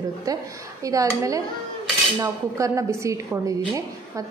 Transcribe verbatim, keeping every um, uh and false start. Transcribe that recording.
ಇರುತ್ತೆ. ಇದಾದಮೇಲೆ ನಾವು ಕುಕ್ಕರ್ನ ಬಿಸಿ ಇಟ್ಕೊಂಡಿದ್ದೀನಿ. ಮತ್ತು.